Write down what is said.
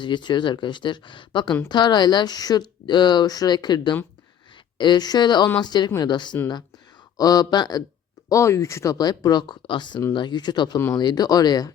Geçiyoruz arkadaşlar. Bakın, Tara'yla şurayı kırdım. Şöyle olması gerekmiyordu aslında. Ben o yükü toplayıp Brock aslında yükü toplamalıydı oraya.